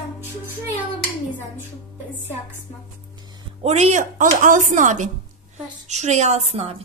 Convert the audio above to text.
Şurayı alabilir miyiz anne? Şu siyah kısmı. Orayı alsın abin. Ver. Şurayı alsın abin.